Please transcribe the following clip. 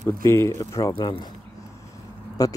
would be a problem. But